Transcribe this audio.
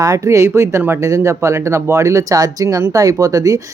Battery అయిపోయిద్ది అనమాట. నిజం చెప్పాలంటే నా బాడీలో ఛార్జింగ్ అంతా అయిపోతుంది.